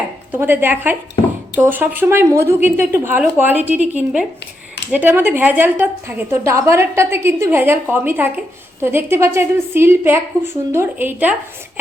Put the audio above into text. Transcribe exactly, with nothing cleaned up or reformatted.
তোমাদের দেখাই। তো সবসময় মধু কিন্তু একটু ভালো কোয়ালিটিরই কিনবে, যেটার মধ্যে ভেজালটা থাকে। তো ডাবারেরটাতে কিন্তু ভেজাল কমই থাকে। তো দেখতে পাচ্ছি একদম সিল প্যাক, খুব সুন্দর এইটা।